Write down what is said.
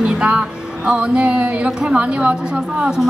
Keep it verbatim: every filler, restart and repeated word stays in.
입니다. 어, 오늘 이렇게 많이 와주셔서 정말.